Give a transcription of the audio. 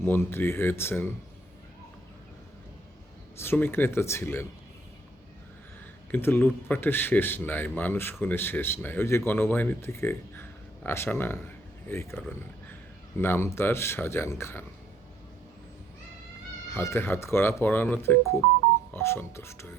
মন্ত্রী হয়েছেন, শ্রমিক নেতা ছিলেন, কিন্তু লুটপাটের শেষ নাই, মানুষ খুনের শেষ নাই। ওই যে গণবাহিনী থেকে আসা না, এই কারণে। নাম তার শাহজাহান খান। হাতে হাতকড়া পরানোতে খুব অসন্তুষ্ট হয়েছে।